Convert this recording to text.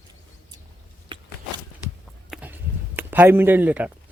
5 minute later.